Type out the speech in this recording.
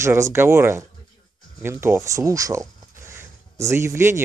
Разговоры ментов слушал. Заявление.